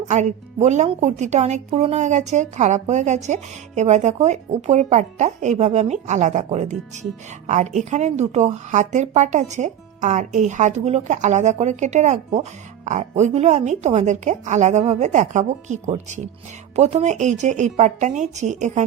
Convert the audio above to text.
আর বললাম কুর্তিটা অনেক পুরনো হয়ে গেছে, খারাপ হয়ে গেছে। এবার দেখো উপরের পাটটা এইভাবে আমি আলাদা করে দিচ্ছি। আর এখানে দুটো হাতের পাট আছে, আর এই হাতগুলোকে আলাদা করে কেটে রাখবো। আর ওইগুলো আমি তোমাদেরকে আলাদাভাবে দেখাবো কি করছি। প্রথমে এই যে এই পাটটা নিয়েছি, এখান।